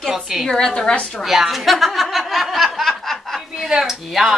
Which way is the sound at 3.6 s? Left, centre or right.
Centre.